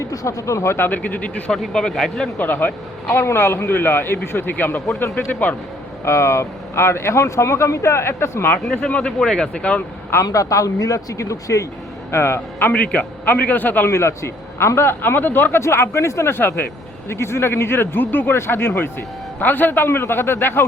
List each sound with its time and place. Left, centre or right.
0.0 s speech: left
0.9 s a man's voice: left
1.5 s speech: centre
2.4 s speech: left
4.9 s speech: left
5.3 s a man's voice: left
6.1 s speech: left
8.9 s speech: centre
10.2 s speech: left
12.1 s speech: left
12.7 s a man's voice: left
13.9 s speech: left